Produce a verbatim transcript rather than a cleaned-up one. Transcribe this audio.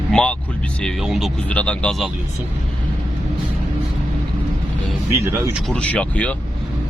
Makul bir seviye. on dokuz liradan gaz alıyorsun. bir lira üç kuruş yakıyor.